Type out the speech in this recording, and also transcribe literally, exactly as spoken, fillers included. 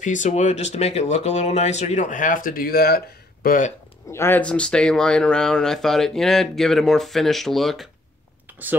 Piece of wood just to make it look a little nicer. You don't have to do that, but I had some stain lying around and I thought it, you know, it'd give it a more finished look. So.